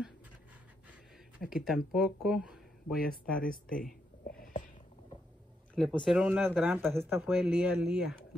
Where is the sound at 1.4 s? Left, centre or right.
Centre.